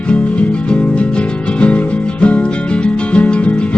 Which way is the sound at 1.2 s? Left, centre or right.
Left.